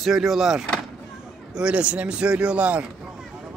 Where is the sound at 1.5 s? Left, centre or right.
Centre.